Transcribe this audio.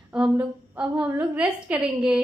अब हम लोग रेस्ट करेंगे।